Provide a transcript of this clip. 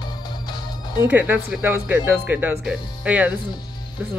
Okay, that's good. That was good. That was good. That was good. Oh yeah, this is.